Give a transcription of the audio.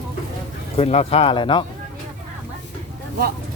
ขึ้นราคาเลยเนาะ บ่